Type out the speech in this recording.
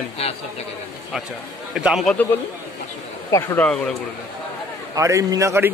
হ্যাঁ, সব জায়গায়। আচ্ছা, এর দাম কত বলুন? 500 টাকা করে পড়বে। আর এই মিনাকারি।